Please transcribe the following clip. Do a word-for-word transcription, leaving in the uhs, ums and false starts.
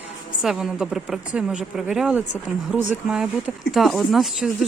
Все воно добре працює, ми вже перевіряли, це там грузик має бути. Та одна щось дуже.